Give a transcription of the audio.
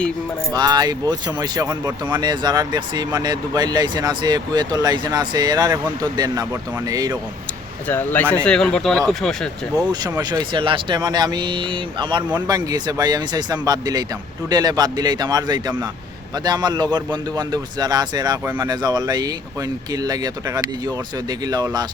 মানে ভাই, বহুত সমস্যা এখন বর্তমানে। যারা দেখছি মানে দুবাইর লাইসেন্স আছে, কুয়েতর লাইসেন্স আছে, এরার এখন তো দেন না বর্তমানে এইরকম। আচ্ছা, লাইসেন্সে এখন বর্তমানে খুব সমস্যা হচ্ছে। বহুত সমস্যা হয়েছে। লাস্টে মানে আমি আমার মন ভাঙ্গি গেছে ভাই। আমি চাইছিলাম বাদ দিলাইতাম, টোটালে বাদ দিলাইতাম, আর যাইতাম না। বাদে আমার লগর বন্ধু বান্ধব যারা আছে, এরা কয় মানে যাওয়ার লাগি, কইন কিল লাগি এত টাকা দিয়ে জিও করছে, দেখিলাও লাস্ট।